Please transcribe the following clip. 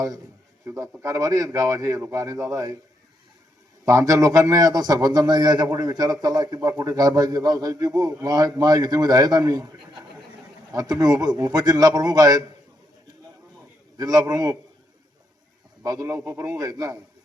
शिवदास कारभारी आहेत गावाचे लोक आणि दादा आहेत. तर आमच्या लोकांनी आता सरपंचांना याच्या पुढे विचारत चला की बा कुठे काय पाहिजे. रावसाहेबजी भाऊ महायुतीमध्ये आहेत आम्ही आणि तुम्ही उपजिल्हा प्रमुख आहेत, जिल्हा प्रमुख बाजूला उपप्रमुख आहेत ना.